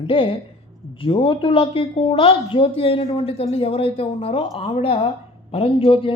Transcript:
అంటే జ్యోతులకి కూడా జ్యోతి అయినటువంటి తల్లి ఎవరైతే ఉన్నారో ఆవిడ పరంజ్యోతి.